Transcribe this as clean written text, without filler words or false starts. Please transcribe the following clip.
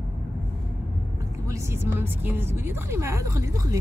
البوليسيه تما مسكينه تقول لي دخلي معاه، دخلي دخلي.